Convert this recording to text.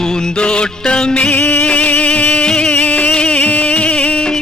பூந்தோட்டமே.